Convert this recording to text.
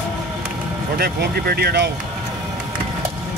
छोटे फोम की पेटी हटाओ।